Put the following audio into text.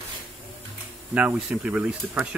Now we simply release the pressure.